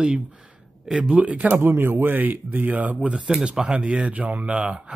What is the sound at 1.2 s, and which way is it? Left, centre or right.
Speech, right.